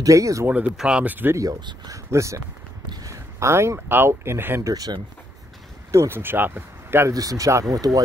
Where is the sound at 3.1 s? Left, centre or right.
Right.